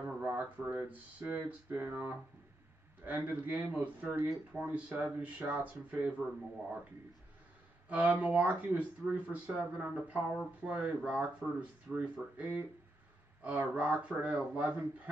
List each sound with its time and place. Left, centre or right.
0.0 s a sound: centre
0.7 s speech: right
7.9 s speech: centre